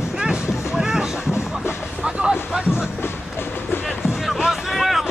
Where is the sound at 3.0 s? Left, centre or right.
Left.